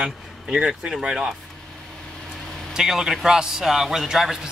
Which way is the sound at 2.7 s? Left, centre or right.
Centre.